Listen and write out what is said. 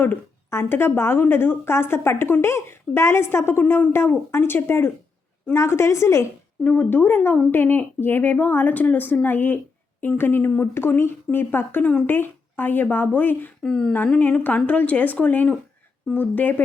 Road అంతగా బాగుండదు, కాస్త పట్టుకుంటే బ్యాలెన్స్ తప్పకుండా ఉంటావు అని చెప్పాడు. నాకు తెలుసులే, నువ్వు దూరంగా ఉంటేనే ఏవేవో ఆలోచనలు వస్తున్నాయి. ఇంక నిన్ను ముట్టుకుని నీ పక్కన ఉంటే అయ్య బాబోయ్, నన్ను నేను కంట్రోల్ చేసుకోలేను. ముద్దే.